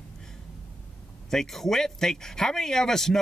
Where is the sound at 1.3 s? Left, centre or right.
Centre.